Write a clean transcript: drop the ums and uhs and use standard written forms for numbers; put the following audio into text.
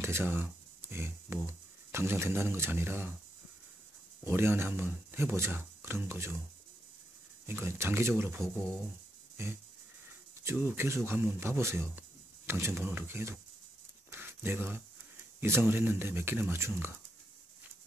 되자. 예, 뭐 당장 된다는 것이 아니라 올해 안에 한번 해보자 그런 거죠. 그러니까 장기적으로 보고, 예, 쭉 계속 한번 봐보세요. 당첨 번호를 계속 내가 예상을 했는데 몇 개를 맞추는가.